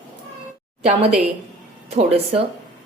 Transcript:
त्यामध्ये थोडंसं.